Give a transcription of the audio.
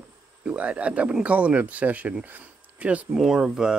I wouldn't call it an obsession, just more of a